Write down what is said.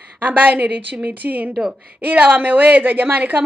ambaye ni Rich Mitindo, ila wameweza jamani kama.